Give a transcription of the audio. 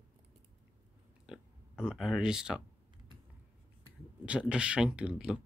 I already stopped. Just trying to look.